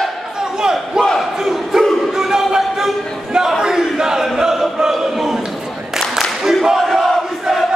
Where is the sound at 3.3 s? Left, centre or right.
Centre.